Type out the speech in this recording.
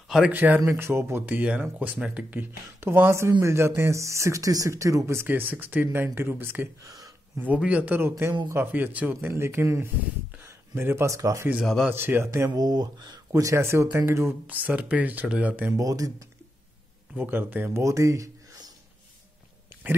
हर एक शहर में एक शॉप होती है ना कॉस्मेटिक की, तो वहाँ से भी मिल जाते हैं 60-60 रुपीज़ के, 60-90 रुपीज़ के। वो भी अतर होते हैं, वो काफ़ी अच्छे होते हैं, लेकिन मेरे पास काफ़ी ज़्यादा अच्छे आते हैं। वो कुछ ऐसे होते हैं कि जो सर पे चढ़ जाते हैं, बहुत ही वो करते हैं, बहुत ही।